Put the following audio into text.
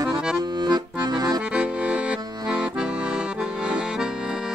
(no speech)